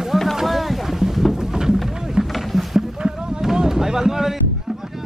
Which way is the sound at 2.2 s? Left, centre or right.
Centre.